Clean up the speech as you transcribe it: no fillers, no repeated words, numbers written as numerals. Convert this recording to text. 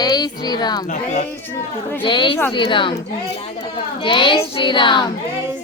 Jai Sriram, Jai Sriram, Jai Sriram.